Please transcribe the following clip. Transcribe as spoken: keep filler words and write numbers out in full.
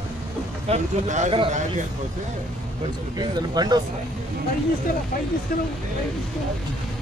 కొంచెం bag bag వెళ్ళిపోతే. బండి వస్తుంది. పైకి తీసుకెళ్ళ, పైకి తీసుకెళ్ళ, పైకి తీసుకెళ్ళ.